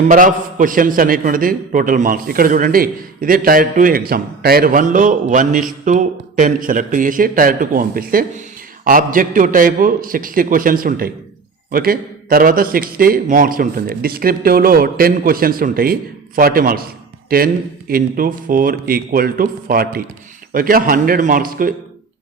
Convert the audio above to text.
Number of questions అనేటువంటిది total marks. ఇక్కడ చూడండి, ఇదే tyre 2 exam. Tyre 1లో 1:10 select చేసి టైర్ 2కు పంపిస్తే objective type 60 questions ఉంటాయి. ఓకే, తర్వాత 60 మార్క్స్ ఉంటుంది. డిస్క్రిప్టివ్లో 10 క్వశ్చన్స్ ఉంటాయి, 40 marks. 10 into 4 equal to 40. Okay, 100 మార్క్స్కు.